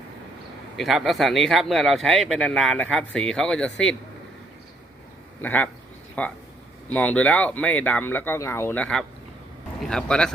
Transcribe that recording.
นี่ครับลักษณะนี้ครับเมื่อเราใช้ไปนานๆนะครับ สีเขาก็จะซีด นะครับ เพราะ มองดูแล้วไม่ดำแล้วก็เงานะครับ นี่ครับก็ลักษ